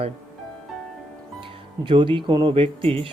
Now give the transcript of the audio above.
যদি কোনো ব্যক্তি।